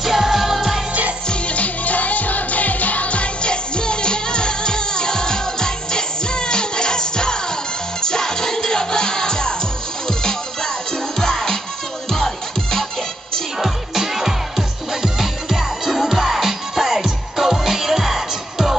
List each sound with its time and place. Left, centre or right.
0.0 s music: centre
1.3 s music: left
3.4 s music: left
13.6 s music: centre